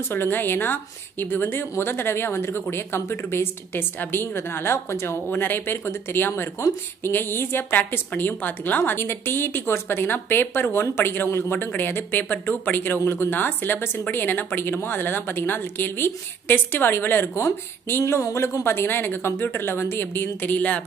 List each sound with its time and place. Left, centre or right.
0.1 s a woman's voice: left
20.5 s a woman's voice: left